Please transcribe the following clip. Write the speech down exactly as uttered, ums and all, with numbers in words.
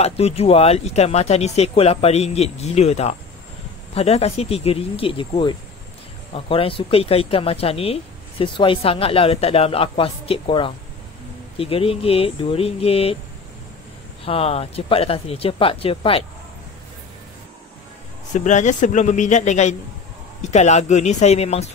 Tu jual ikan macam ni seekor lapan ringgit. Gila tak? Padahal kat sini tiga ringgit je kot. Ha, korang yang suka ikan-ikan macam ni, sesuai sangatlah letak dalam aquascape korang. tiga ringgit, dua ringgit. Ha, cepat datang sini, cepat, cepat. Sebenarnya sebelum berminat dengan ikan laga ni, saya memang